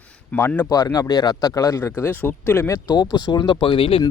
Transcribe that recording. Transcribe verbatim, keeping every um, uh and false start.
மண் பாருங்கள், அப்படியே ரத்த கலரில் இருக்குது. சுற்றிலுமே தோப்பு சூழ்ந்த பகுதியில் இந்த.